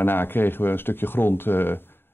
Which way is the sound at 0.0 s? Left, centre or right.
Left.